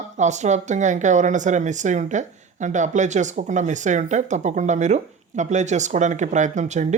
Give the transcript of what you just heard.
రాష్ట్ర వ్యాప్తంగా ఇంకా ఎవరైనా సరే మిస్ అయి ఉంటే, అంటే అప్లై చేసుకోకుండా మిస్ అయి ఉంటే తప్పకుండా మీరు అప్లై చేసుకోవడానికి ప్రయత్నం చేయండి.